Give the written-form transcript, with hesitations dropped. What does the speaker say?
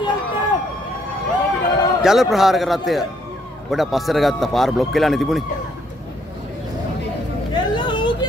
ජල ප්‍රහාරක රථය පොඩ පස්සට ගත්ත, පාර බ්ලොක් වෙලානේ තිබුණේ.